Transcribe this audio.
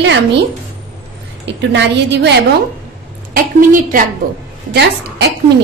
আমি একটু নাড়িয়ে দিব এবং 1 মিনিট রাখবো, জাস্ট 1 মিনিট।